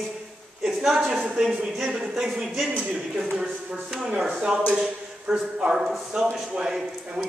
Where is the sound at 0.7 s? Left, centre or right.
Centre.